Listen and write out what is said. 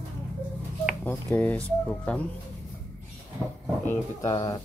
Oke, 10 gram. Lalu kita